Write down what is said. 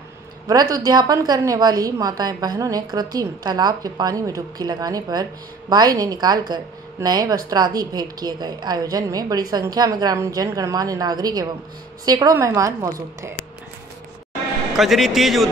व्रत उद्यापन करने वाली माताएं बहनों ने कृत्रिम तालाब के पानी में डुबकी लगाने पर भाई ने निकालकर नए वस्त्रादि भेंट किए गए। आयोजन में बड़ी संख्या में ग्रामीण जन, गणमान्य नागरिक एवं सैकड़ों मेहमान मौजूद थे। कजरी तीज।